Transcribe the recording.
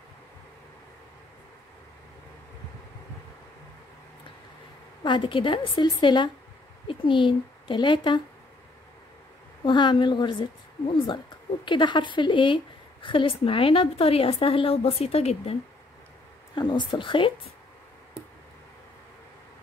بعد كده سلسلة 2 3 وهعمل غرزة منزلقة. وبكده حرف ال A خلص معانا بطريقة سهلة وبسيطة جدا. هنقص الخيط.